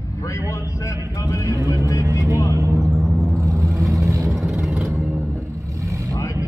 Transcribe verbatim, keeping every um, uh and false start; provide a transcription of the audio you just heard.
three one seven coming in with fifty-one.